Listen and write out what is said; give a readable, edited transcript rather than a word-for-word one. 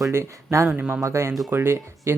ನಾನು ನಿಮ್ಮ ಮಗ ಎಂದುಕೊಳ್ಳಿ.